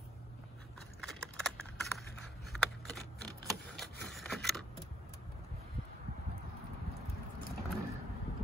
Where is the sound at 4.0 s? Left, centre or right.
Centre.